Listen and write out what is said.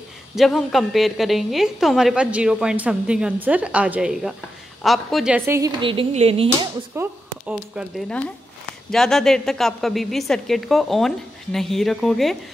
जब हम कंपेयर करेंगे तो हमारे पास 0 point something answer आ जाएगा। आपको जैसे ही रीडिंग लेनी है उसको ऑफ कर देना है। ज़्यादा देर तक आप कभी भी सर्किट को ऑन नहीं रखोगे।